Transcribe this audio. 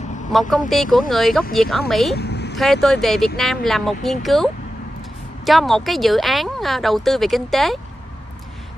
Một công ty của người gốc Việt ở Mỹ thuê tôi về Việt Nam làm một nghiên cứu cho một cái dự án đầu tư về kinh tế.